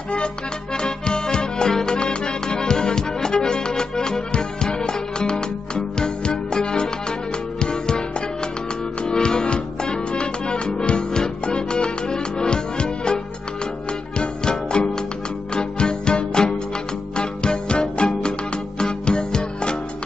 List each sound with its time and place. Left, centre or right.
0.7 s music: left
9.0 s music: left